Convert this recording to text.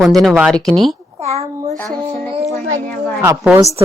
పొందిన వారికిని.